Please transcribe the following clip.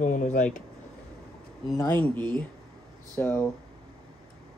One was like 90, so.